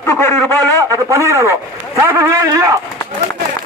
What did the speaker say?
10 கோடி ரூபாயில அதை பண்ணிக்கிறாங்க. சாப்பிடுறியா இல்லையா?